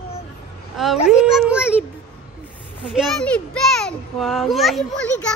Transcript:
Ah oui. C'est pas pour les filles, elle est belle. Waouh. Moi, c'est pour les.